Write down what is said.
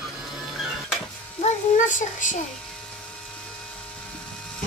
Biz nasıl şey?